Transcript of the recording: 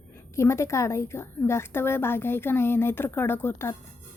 की मग ते काढायचं. जास्त वेळ भाजायचं नाही, नाहीतर कडक होतात.